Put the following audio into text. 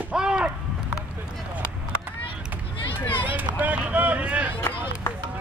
Back up.